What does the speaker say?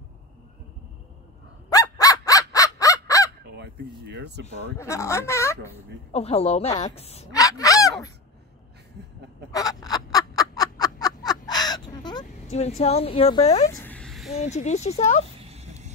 Oh, I think he hears the barking. Probably. Oh, hello, Max. Do you want to tell him you're a bird? You introduce yourself?